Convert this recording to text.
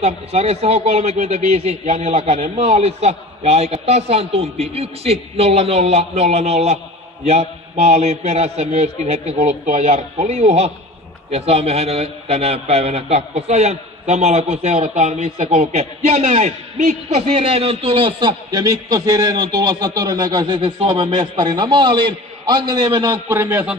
Sarjassa H35 Jani Lakanen maalissa ja aika tasan tunti 1.00.00 ja maaliin perässä myöskin hetken kuluttua Jarkko Liuha. Ja saamme hänelle tänään päivänä kakkosajan samalla kun seurataan, missä kulkee. Ja näin, Mikko Sirén on tulossa ja Mikko Sirén on tulossa todennäköisesti Suomen mestarina maaliin. Angelniemen ankkurimies on.